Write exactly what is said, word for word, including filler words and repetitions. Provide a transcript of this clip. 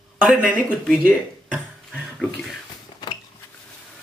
अरे नहीं नहीं, कुछ पीजिए, रुकिए।